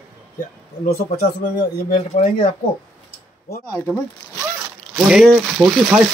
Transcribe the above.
950 रुपये में ये बेल्ट पड़ेंगे आपको। और आइटम है और ये 45।